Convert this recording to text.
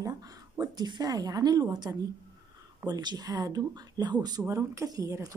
والدفاع عن الوطن. والجهاد له صور كثيرة.